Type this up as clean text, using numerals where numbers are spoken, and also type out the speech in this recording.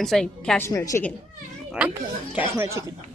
And say Cashmere chicken. All right? Okay. Cashmere chicken.